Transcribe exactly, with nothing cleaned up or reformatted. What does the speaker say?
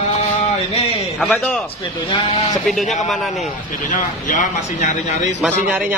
Ah, ini apa itu? Speedonya. Speedonya kemana nih? Speedonya ya masih nyari-nyari. Masih nyari-nyari.